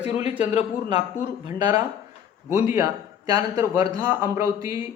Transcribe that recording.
गडचिरोली, चंद्रपूर, नागपूर, भंडारा, गोंदिया, त्यानंतर वर्धा, अमरावती.